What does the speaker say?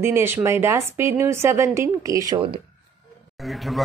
Dinesh Mahida, Speed News 17, Keshod. Vithalbhai.